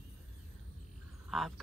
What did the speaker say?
I've